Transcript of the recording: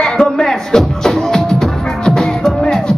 The master. The master.